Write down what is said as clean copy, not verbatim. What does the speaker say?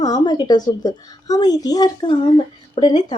ஆமை கிட்ட சொல்லுது. அமைதியாக இருக்கு ஆமை. உடனே.